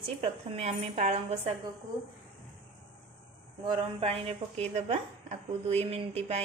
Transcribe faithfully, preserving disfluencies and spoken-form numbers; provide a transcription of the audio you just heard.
ପ୍ରଥମେ ଆମେ ପାଳଙ୍ଗ ଶାଗକୁ ଗରମ ପାଣିରେ ପକାଇଦେବା। ଆକୁ ଦୁଇ ମିନିଟ୍ ପାଇଁ।